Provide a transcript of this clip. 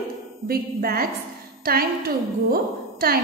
Big bags, time to go, time.